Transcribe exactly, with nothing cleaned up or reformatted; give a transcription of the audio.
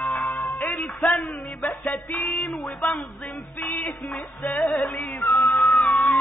الفن بساتين وبنظم فيه مثاليكم.